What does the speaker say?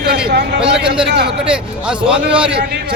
ప్రజలకందరికీ ఒకటే ఆ స్వామివారి.